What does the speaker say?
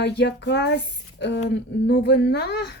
Якась новина.